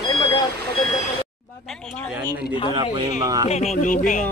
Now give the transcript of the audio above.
Yan, nandito na po yung mga